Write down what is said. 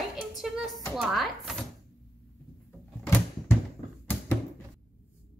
Right into the slots.